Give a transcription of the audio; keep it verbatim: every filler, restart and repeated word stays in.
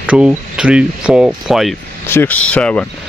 Two, three, four, five, six, seven.